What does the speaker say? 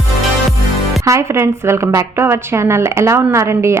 Hi friends, welcome back to our channel. ఎలా ఉన్నారండి?